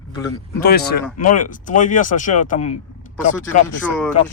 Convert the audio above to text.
Блин, Ну, то есть нормально. ноль, твой вес вообще там По сути, ничего.